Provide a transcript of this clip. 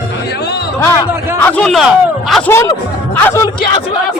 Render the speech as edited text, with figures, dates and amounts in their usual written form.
হ্যাঁ, আসুন না, আসুন আসুন, কি আসুন।